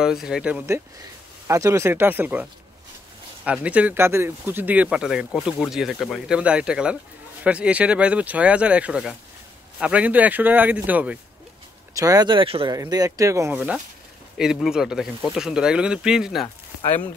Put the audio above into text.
হয়েছে শাড়িটার মধ্যে। আঁচলের সাইডে টার্সেল করা, আর নিচের কাঁধের কুচির দিকের পাটা দেখেন কত গর্জিয়াস একটা পাড়। এটার মধ্যে আরেকটা কালার। ফ্রেন্ডস, এই শাড়িটার প্রাইস হবে 6100 টাকা। আপনার কিন্তু 100 টাকা আগে দিতে হবে, 6100 টাকা, কিন্তু এক টাকা কম হবে না। এই ব্লু কালারটা দেখেন কত সুন্দর, এগুলো কিন্তু প্রিন্ট না, আর এমন।